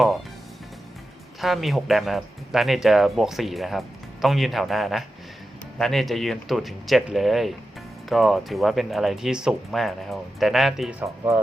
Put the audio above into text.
ถ้ามี 6 dam นะครับ damage จะบวก 4 นะครับ ต้องยืนแถวหน้านะ damage จะยืนตูดถึง 7 เลย ก็ถือว่าเป็นอะไรที่สูงมากนะครับผมแต่หน้าตี 2 ก็